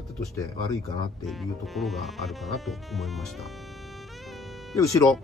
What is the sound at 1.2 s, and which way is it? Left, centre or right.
Speech, centre.